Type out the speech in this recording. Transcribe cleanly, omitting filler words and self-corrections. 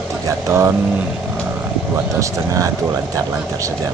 3 ton, 2 ton setengah itu lancar-lancar saja.